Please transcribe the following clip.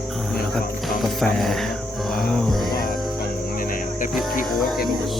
แล้วครับกาแฟ ว้าว ว่าต้องงงแน่ๆแต่พี่โอ๊ตแกรู้